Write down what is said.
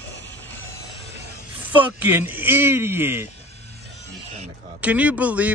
Fucking idiot. Can you believe